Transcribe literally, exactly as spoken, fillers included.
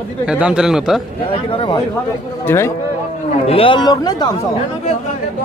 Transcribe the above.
দাম চাইলেন কত? জি ভাই, লোক নেই, দাম।